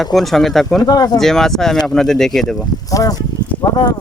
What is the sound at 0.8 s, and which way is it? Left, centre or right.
Speech, left.